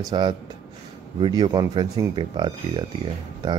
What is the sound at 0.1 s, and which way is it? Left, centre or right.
Speech, centre.